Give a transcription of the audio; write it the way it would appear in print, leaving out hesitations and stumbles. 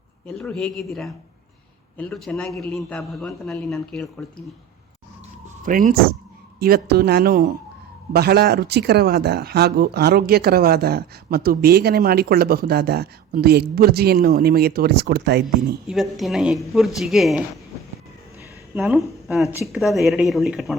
ಎಲ್ಲರೂ ಹೇಗಿದ್ದೀರಾ? ಎಲ್ಲರೂ ಚೆನ್ನಾಗಿರಲಿ ಅಂತ ಭಗವಂತನಲ್ಲಿ ನಾನು ಕೇಳ್ಕೊಳ್ತೀನಿ. ಫ್ರೆಂಡ್ಸ್, ಇವತ್ತು ನಾನು ಬಹಳ ರುಚಿಕರವಾದ ಹಾಗೂ ಆರೋಗ್ಯಕರವಾದ ಮತ್ತು ಬೇಗನೆ ಮಾಡಿಕೊಳ್ಳಬಹುದಾದ ಒಂದು ಎಗ್ ಬುರ್ಜಿಯನ್ನು ನಿಮಗೆ ತೋರಿಸಿಕೊಡ್ತಾ ಇದ್ದೀನಿ. ಇವತ್ತಿನ ಎಗ್ ಬುರ್ಜಿಗೆ ನಾನು ಚಿಕ್ಕದಾದ ಎರಡು ಈರುಳ್ಳಿ ಕಟ್.